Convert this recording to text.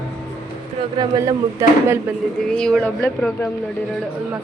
Program ಎಲ್ಲ ಮುಗ್ದಾದ್ಮೇಲೆ ಬಂದಿದ್ದೀವಿ. ಇವಳೊಬ್ಳೆ program ನೋಡಿರೋಳು.